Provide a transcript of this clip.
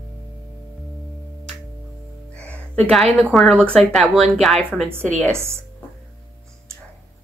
The guy in the corner looks like that one guy from Insidious.